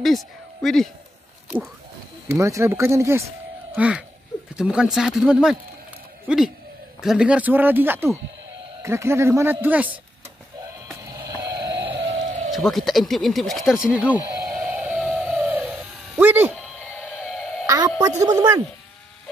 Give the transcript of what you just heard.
Bis, widih. Gimana cara bukanya nih guys? Wah, ketemukan satu teman-teman. Widih, kalian dengar suara lagi nggak tuh? Kira-kira dari mana tuh guys? Coba kita intip-intip sekitar sini dulu. Widih, apa itu teman-teman?